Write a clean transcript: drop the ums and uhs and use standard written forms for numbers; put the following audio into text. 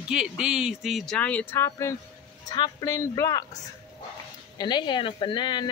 Get these giant toppling blocks. And they had them for